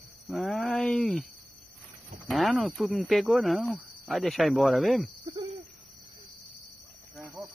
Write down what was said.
Ai. Não pegou não. Vai deixar embora mesmo?